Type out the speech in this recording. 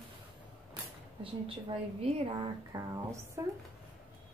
A gente vai virar a calça.